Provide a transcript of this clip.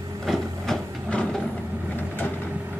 (no speech)